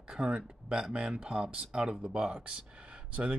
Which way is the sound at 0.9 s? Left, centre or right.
Right.